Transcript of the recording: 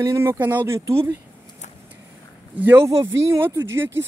Ali no meu canal do YouTube. E eu vou vir um outro dia aqui.